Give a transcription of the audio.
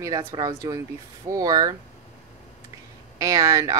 That's what I was doing before. And